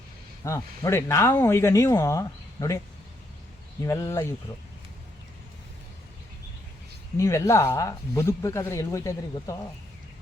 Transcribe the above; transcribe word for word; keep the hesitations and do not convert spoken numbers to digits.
ಹಾಂ, ನೋಡಿ, ನಾವು ಈಗ ನೀವು ನೋಡಿ, ನೀವೆಲ್ಲ ಯುವಕರು, ನೀವೆಲ್ಲ ಬದುಕಬೇಕಾದ್ರೆ ಎಲ್ಲಿ ಹೋಯ್ತಾ ಇದ್ರಿ ಗೊತ್ತಾ?